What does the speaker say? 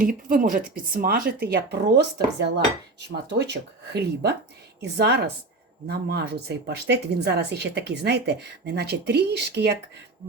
Хліб ви можете підсмажити. Я просто взяла шматочок хліба і зараз намажу цей паштет. Він зараз іще такий, знаєте, неначе трішки як.